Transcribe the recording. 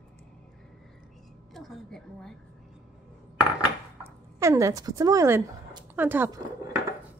A little bit more. And let's put some oil in on top.